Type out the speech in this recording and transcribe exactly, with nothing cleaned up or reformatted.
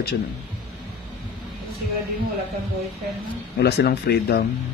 Siguro mo wala kang boyfriend, ha? Wala silang freedom.